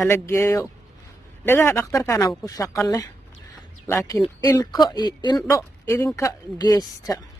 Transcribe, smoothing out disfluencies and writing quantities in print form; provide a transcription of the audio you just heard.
Hala geeyo dhagaha, dhakhtarkanaba ku shaqo leh, laakiin ilko iyo indho idinka geesta.